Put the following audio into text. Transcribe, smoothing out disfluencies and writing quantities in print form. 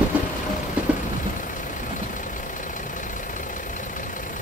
(no speech)